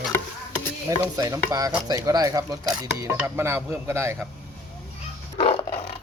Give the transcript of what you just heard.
ไม่ต้องใส่น้ำปลาครับใส่ก็ได้ครับรสจัดดีๆนะครับมะนาวเพิ่มก็ได้ครับ